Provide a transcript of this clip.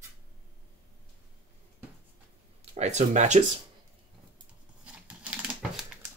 All right, so matches.